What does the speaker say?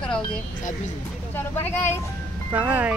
कराओगे? चलो bye guys. Bye.